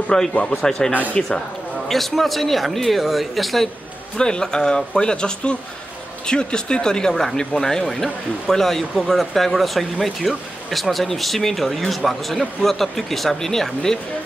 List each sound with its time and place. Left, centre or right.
0.3 s a man's voice: left
0.6 s speech: centre
4.2 s speech: centre